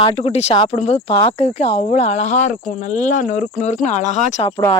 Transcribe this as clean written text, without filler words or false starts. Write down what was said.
ஆட்டுக்குட்டி சாப்பிடும்போது பார்க்கறதுக்கு அவ்வளோ அழகாக இருக்கும். நல்லா நொறுக்கு நொறுக்குன்னு அழகாக சாப்பிடும்.